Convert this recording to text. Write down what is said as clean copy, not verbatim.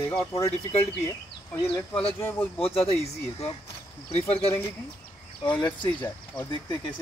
और थोड़ा डिफिकल्ट भी है। और ये लेफ्ट वाला जो है वो बहुत ज़्यादा ईजी है, तो आप प्रीफर करेंगे कि लेफ्ट से ही जाए और देखते हैं कैसे।